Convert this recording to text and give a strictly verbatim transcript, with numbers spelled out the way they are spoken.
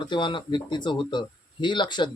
सामर्थ्यवान व्यक्तीचं होतं, हेही लक्षात.